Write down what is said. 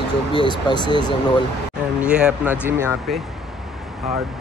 जो भी है spices and all. And ये है अपना जिम यहाँ पे, हार्ड।